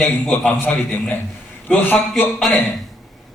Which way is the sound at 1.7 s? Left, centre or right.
Centre.